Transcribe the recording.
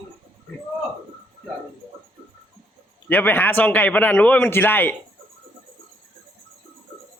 อย่าไปหาซองไก่ปะนั่นโอ้ยมันขี้ไล่